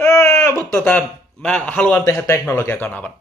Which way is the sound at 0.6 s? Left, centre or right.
Left.